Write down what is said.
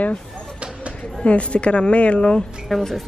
Este caramelo. Tenemos este.